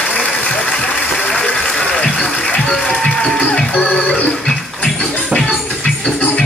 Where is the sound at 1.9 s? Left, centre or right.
Left.